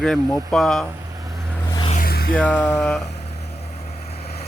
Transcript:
Mopa, kia.